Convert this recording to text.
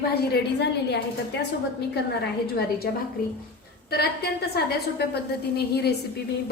भाजी रेडी झालेली आहे. तर त्यासोबत मी करणार आहे ज्वारीच्या भाकरी. तर अत्यंत साध्या सोप्या पद्धतीने ही रेसिपी मी